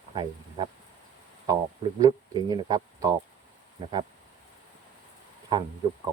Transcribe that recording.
ไผ่นะครับ ตอกลึกๆอย่างนี้นะครับ ตอก นะครับ ช่างยุคเ